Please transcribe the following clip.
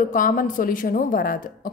Common சொல்யூஷனும் வராது.